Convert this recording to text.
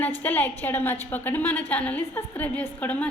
నచ్చితే లైక్ చేయడం మర్చిపోకండి. మన ఛానల్ని సబ్స్క్రైబ్ చేసుకోవడం.